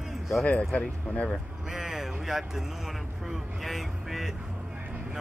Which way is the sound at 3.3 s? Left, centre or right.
Centre.